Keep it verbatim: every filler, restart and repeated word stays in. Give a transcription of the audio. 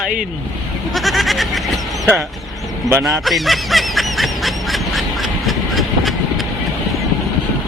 Banatin.